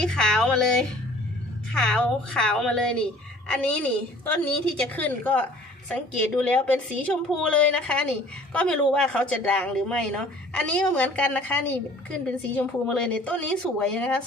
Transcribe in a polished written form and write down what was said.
ขาวมาเลย ขาวขาวมาเลยนี่ อันนี้นี่ ต้นนี้ที่จะขึ้นก็สังเกตดูแล้วเป็นสีชมพูเลยนะคะ นี่ ก็ไม่รู้ว่าเขาจะด่างหรือไม่เนาะอันนี้ก็เหมือนกันนะคะ นี่ขึ้นเป็นสีชมพูมาเลยในต้นนี้สวยนะคะ